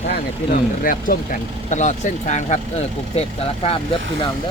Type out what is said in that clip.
ทางให้พี่น้องรับชมกันตลอดเส้นทางครับกรุงเทพสารคามเด้อพี่น้องเด้อ